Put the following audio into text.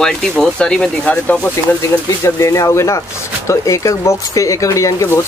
Quality बहुत सारी मैं दिखा देता हूँ आपको, single single piece जब लेने आओगे ना तो एक एक बॉक्स के एक एक डिजाइन के बहुत।